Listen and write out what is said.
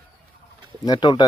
নেটটা উল্টা।